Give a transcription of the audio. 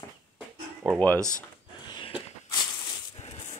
Or was.